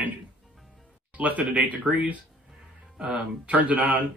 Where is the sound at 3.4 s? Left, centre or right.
Right.